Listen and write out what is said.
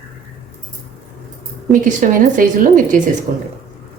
మీకు ఇష్టమైన సైజుల్లో మీరు చేసేసుకోండి.